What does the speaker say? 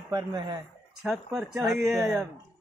ऊपर में है, छत पर चढ़ गए हैं अब।